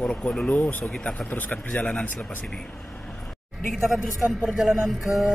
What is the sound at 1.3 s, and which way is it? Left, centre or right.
Speech, left.